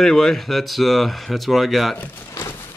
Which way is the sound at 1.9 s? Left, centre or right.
Left.